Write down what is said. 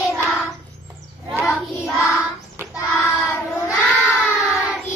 ରଖିବା।